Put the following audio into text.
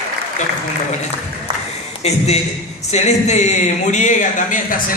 Yo me junto con él. Celeste Muriega también está.